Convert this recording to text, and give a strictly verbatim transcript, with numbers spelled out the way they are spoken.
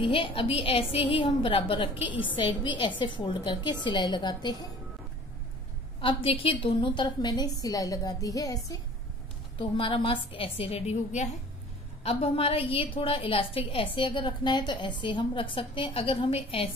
है। अभी ऐसे ही हम बराबर रख के इस साइड भी ऐसे फोल्ड करके सिलाई लगाते हैं। अब देखिए दोनों तरफ मैंने सिलाई लगा दी है ऐसे, तो हमारा मास्क ऐसे रेडी हो गया है। अब हमारा ये थोड़ा इलास्टिक ऐसे अगर रखना है तो ऐसे हम रख सकते हैं, अगर हमें ऐसे।